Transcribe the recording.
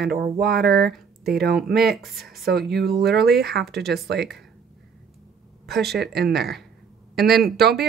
And or water. They don't mix. So you literally have to just like push it in there. And then don't be